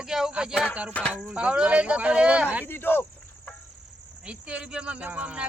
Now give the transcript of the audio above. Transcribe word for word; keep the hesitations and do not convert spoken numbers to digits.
કે આવું પછી તારું પાવડું પાવડો લઈને જતો રે. નાખી દીધો. સિત્તેર રૂપિયામાં મેં કોમ ના.